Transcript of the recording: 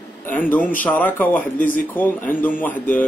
عندهم شراكة، واحد les écoles عندهم واحد.